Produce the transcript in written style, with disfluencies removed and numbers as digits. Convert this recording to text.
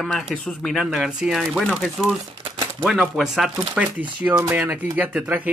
Llama Jesús Miranda García. Y bueno, Jesús, bueno, pues a tu petición, vean aquí ya te traje.